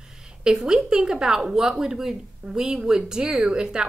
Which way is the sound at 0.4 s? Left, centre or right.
Centre.